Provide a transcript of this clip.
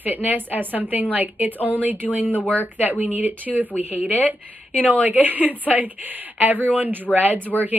Fitness as something like it's only doing the work that we need it to if we hate it. You know, like it's like everyone dreads working.